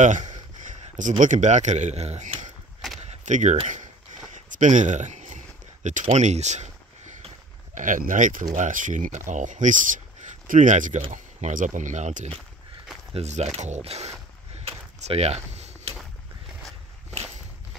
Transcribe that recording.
I was looking back at it, and I figure it's been in the 20s at night for the last few, oh, at least 3 nights ago when I was up on the mountain. This is that cold. So yeah.